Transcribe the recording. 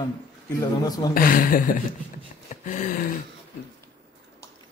ಇಲ್ಲ ಮನಸ್ಸು.